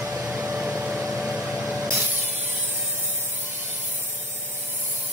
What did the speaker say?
(no speech)